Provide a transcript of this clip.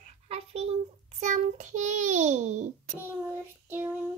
Having some tea. Tea was doing.